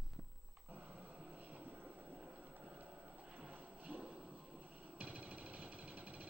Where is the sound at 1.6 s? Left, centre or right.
Right.